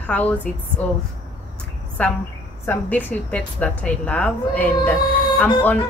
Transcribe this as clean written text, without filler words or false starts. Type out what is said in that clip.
House. It's of some little pets that I love, and I'm on.